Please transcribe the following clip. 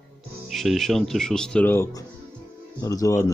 66 rok. Bardzo ładny.